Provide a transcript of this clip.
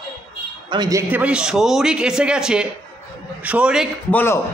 আমি দেখতে পাচ্ছি সৌরিক এসে গেছে। সৌরিক বলো।